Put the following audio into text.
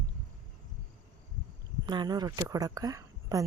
ನಾನು ರೊಟ್ಟಿ ಕೊಡೋಕೆ. ಬಂದೆ.